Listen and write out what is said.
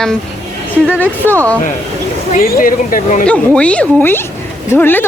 সিজা দেখছো? হ্যাঁ, এই তো এরকম টাইপের অনেক। হুই হুই ধরলে।